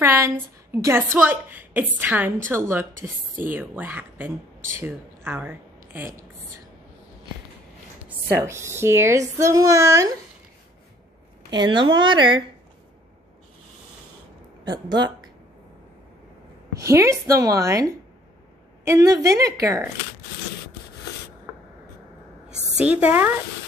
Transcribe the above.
Friends, guess what? It's time to look to see what happened to our eggs. So here's the one in the water. But look, here's the one in the vinegar. See that?